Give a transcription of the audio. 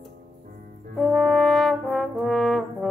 (no speech)